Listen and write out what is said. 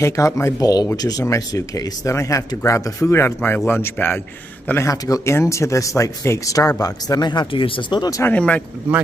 Take out my bowl, which is in my suitcase. Then I have to grab the food out of my lunch bag. Then I have to go into this like fake Starbucks. Then I have to use this little tiny